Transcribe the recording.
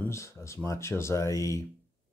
As much as I